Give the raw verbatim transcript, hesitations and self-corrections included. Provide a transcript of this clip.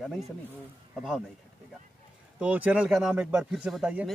नहीं सनी, अभाव नहीं खटकेगा। तो चैनल का नाम एक बार फिर से बताइए।